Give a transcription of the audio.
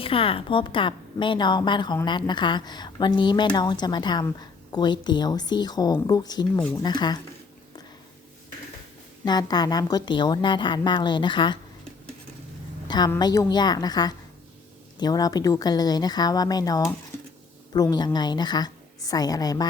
ค่ะ พบกับแม่น้องบ้านของนัทนะคะ วันนี้แม่น้องจะมาทำก๋วยเตี๋ยวซี่โครงลูกชิ้นหมูนะคะ หน้าตาน้ำก๋วยเตี๋ยวน่าทานมากเลยนะคะ ทำไม่ยุ่งยากนะคะ เดี๋ยวเราไปดูกันเลยนะคะว่าแม่น้อง ปรุงยังไงนะคะ ใส่อะไรบ้าง